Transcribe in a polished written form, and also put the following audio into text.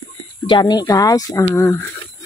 Jani guys.